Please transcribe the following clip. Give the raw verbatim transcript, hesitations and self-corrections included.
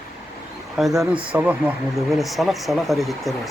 Haydar'ın sabah mahmurluğu, böyle salak salak hareketleri var.